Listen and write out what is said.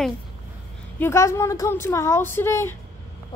You guys want to come to my house today?